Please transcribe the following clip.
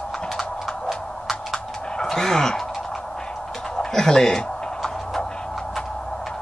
Ah. Éjale.